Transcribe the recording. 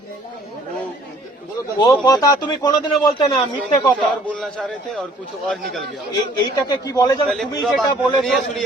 ও কথা তুমি কোনোদিনও বলতে না, মিথ্যে কথা। और बोलना चाह रहे थे और कुछ और निकल गया। এইটাকে কি বলে জানো? তুমি যেটা বলেছো। सुनिए।